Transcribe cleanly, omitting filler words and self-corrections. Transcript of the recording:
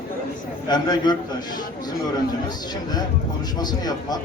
Emre Göktaş bizim öğrencimiz. Şimdi konuşmasını yapmak.